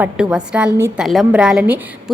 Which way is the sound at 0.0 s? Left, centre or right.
Centre.